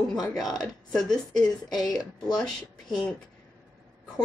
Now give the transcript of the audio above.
My god. So this is a blush pink.